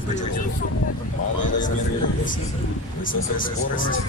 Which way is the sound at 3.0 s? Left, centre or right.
Left.